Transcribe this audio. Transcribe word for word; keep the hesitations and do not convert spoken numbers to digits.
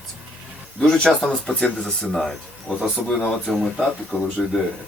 Дуже часто у нас пацієнти засинають. От особливо на цьому етапі, коли вже йде.